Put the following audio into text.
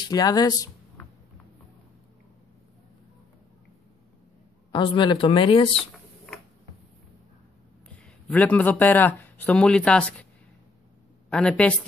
Ας δούμε λεπτομέρειες. Βλέπουμε εδώ πέρα στο multitask ανεπαίσθητη.